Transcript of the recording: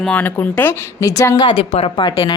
అనుకుంటే నిజంగా అది పొరపాటేనండి.